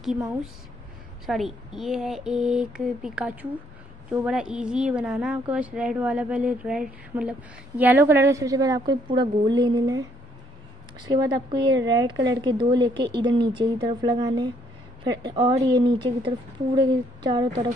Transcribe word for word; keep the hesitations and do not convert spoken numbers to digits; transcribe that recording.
की mouse, sorry ये है एक पिकाचू, जो बड़ा इजी है बनाना। आपके पास रेड वाला पहले रेड मतलब येलो कलर का सबसे पहले आपको पूरा गोल ले लेना है। उसके बाद आपको ये रेड कलर के दो लेके इधर नीचे की तरफ लगाने हैं, फिर और ये नीचे की तरफ पूरे चारों तरफ।